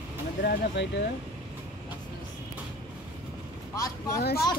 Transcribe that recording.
మన ఇద్దరు ఆడిన ఫైట్.